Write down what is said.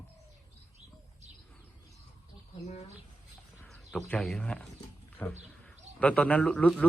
ตกใจใช่ไหมฮะ ครับ ตอนนั้นรู้